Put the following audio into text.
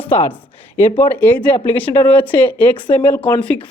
Search. এরপর এই যে অ্যাপ্লিকেশনটা রয়েছে XML config.